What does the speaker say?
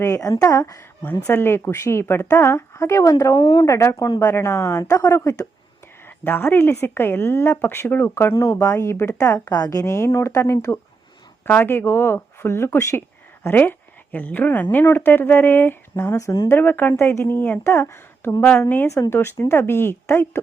ಅಂತ ಮನಸ್ಸಲ್ಲೇ ಖುಷಿ ಪಡ್ತಾ ಹಾಗೆ ಒಂದು ರೌಂಡ್ ಅಡ್ಡಾಡ್ಕೊಂಡು ಬರೋಣ ಅಂತ ಹೊರಗೆ ಹೋಯ್ತು. ದಾರಿಲಿ ಸಿಕ್ಕ ಎಲ್ಲ ಪಕ್ಷಿಗಳು ಕಣ್ಣು ಬಾಯಿ ಬಿಡ್ತಾ ಕಾಗೆನೇ ನೋಡ್ತಾ ನಿಂತು. ಕಾಗೆಗೋ ಫುಲ್ ಖುಷಿ, ಅರೆ ಎಲ್ಲರೂ ನನ್ನೇ ನೋಡ್ತಾ ಇದ್ದಾರೆ, ನಾನು ಸುಂದರವಾಗಿ ಕಾಣ್ತಾ ಇದ್ದೀನಿ ಅಂತ ತುಂಬಾ ಸಂತೋಷದಿಂದ ಬೀಗ್ತಾ ಇತ್ತು.